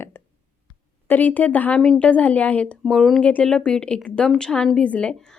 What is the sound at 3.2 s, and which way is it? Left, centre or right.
A woman's voice, centre.